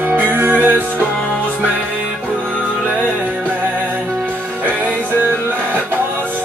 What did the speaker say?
Üheskoos me põleme, ei selle.